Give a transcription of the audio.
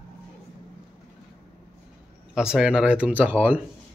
असा येणार आहे तुमचा हॉल.